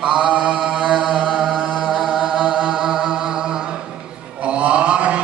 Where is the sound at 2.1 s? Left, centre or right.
Centre.